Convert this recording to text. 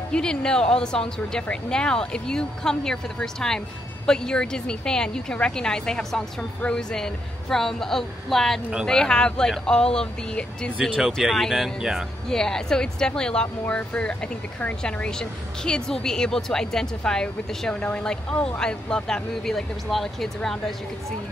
You didn't know all the songs were different. Now, if you come here for the first time, but you're a Disney fan, you can recognize they have songs from Frozen, from Aladdin. They have like all of the Disney Zootopia tie-ins. Even, yeah. Yeah, so it's definitely a lot more for, I think, the current generation. Kids will be able to identify with the show knowing like, oh, I love that movie. Like there was a lot of kids around us. You could see.